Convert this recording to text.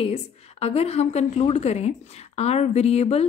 अगर हम कंक्लूड करें आर वेरिएबल।